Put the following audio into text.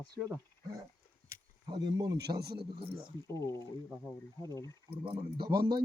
Basıyor da. Hadi emmi oğlum şansını bir kır ya. Oo, iyi kafa vuruyor. Hadi oğlum. Kurban olayım. Tabandan.